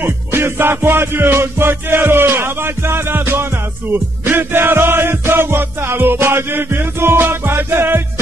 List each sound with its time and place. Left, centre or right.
0.0 s music: right